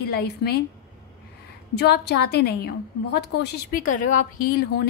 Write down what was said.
Life में जो आप चाहते नहीं हो। बहुत कोशिश भी कर रहे हो आप हील होने।